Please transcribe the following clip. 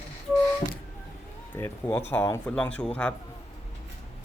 เกรดหัวของฟุตลองชูครับ